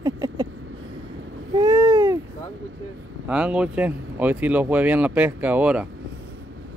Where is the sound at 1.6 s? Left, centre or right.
Centre.